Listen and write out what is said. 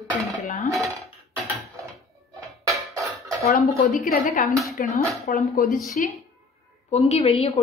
பண்ணிக்கலாம். குழம்பு கொதிக்கிறத கவனிச்சுக்கணும். குழம்பு கொதிச்சு பொங்கி வெளியே.